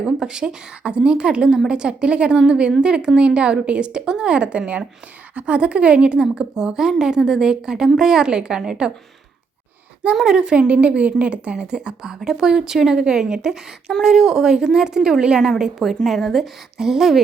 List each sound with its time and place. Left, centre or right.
0.0 s a woman's voice: right
10.2 s a woman's voice: right